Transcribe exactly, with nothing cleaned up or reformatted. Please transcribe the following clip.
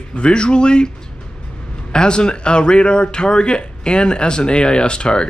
Visually, as an, a radar target and as an A I S target.